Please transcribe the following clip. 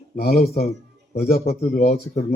నాలుగవ స్థానం ప్రజాప్రతినిధులు కావచ్చు, ఇక్కడ.